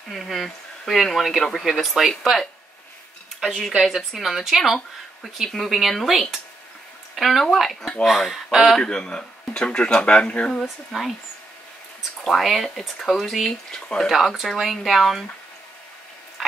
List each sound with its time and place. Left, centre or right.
0.1 s speech: centre
8.8 s speech: centre
10.9 s speech: centre
12.3 s speech: centre
13.7 s speech: centre
14.0 s speech: centre